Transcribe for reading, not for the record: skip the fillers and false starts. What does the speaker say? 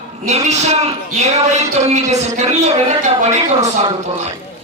నిమిషం 29 సెకండ్లు వెనకబడి కొనసాగుతున్నాయి.